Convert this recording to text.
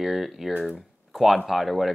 Your QuadPod or whatever.